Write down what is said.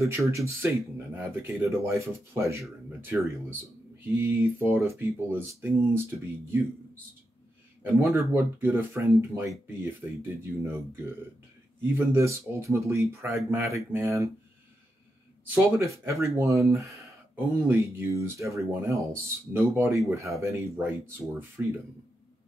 The Church of Satan and advocated a life of pleasure and materialism. He thought of people as things to be used and wondered what good a friend might be if they did you no good. Even this ultimately pragmatic man saw that if everyone only used everyone else, nobody would have any rights or freedom.